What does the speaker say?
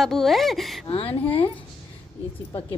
बाबू है आन है, ये चिपक के।